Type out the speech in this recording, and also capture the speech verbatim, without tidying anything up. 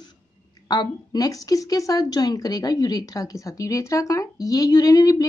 अब नेक्स्ट किसके साथ ज्वाइन करेगा? यूरेथ्रा के साथ। यूरेथ्रा कहाँ है? ये यूरिनरी।